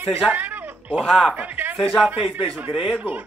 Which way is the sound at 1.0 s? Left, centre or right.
Centre.